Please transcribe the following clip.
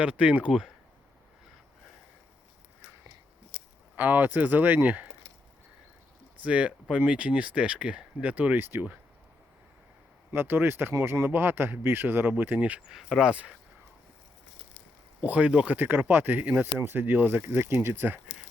Картинку. А оце зелені, це помічені стежки для туристів. На туристах можна набагато більше заробити, ніж раз ухайдокати Карпати, і на цьому все діло закінчиться.